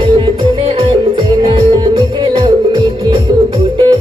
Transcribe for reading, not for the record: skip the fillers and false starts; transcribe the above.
चुने अंजनाला मिठे लावू मिठी तू.